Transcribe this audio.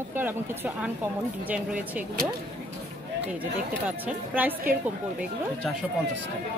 এবং কিছু uncommon design রয়েছে এগুলো, এই যে দেখতে পাচ্ছেন। প্রাইস কিরকম পড়বে এগুলো? 450 টাকা।